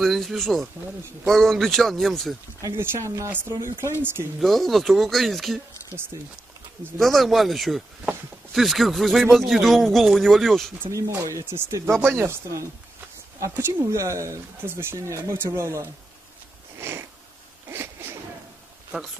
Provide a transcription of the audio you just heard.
Не смешно. Хорошо. Пару англичан, немцы. Англичан на сторону украинский. Да, настолько украинский. Прости. Да нормально, что. Ты ж как свои мозги другому в голову не вольешь. Это не мой, это стыдно. Да, понятно. Страна. А почему прозвище Motorola? Так.